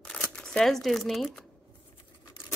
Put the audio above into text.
It says Disney.